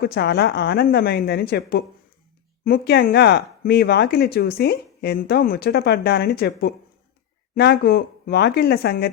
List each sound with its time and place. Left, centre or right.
0.0 s speech: left